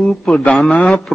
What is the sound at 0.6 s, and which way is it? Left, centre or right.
Speech, centre.